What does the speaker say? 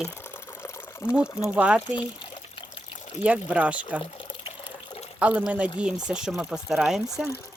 Мутнуватий, як брашка. Але ми надіємося, що ми постараємося.